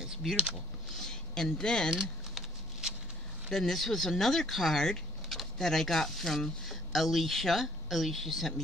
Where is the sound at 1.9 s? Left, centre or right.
Centre.